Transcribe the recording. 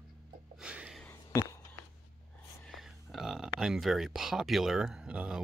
I'm very popular.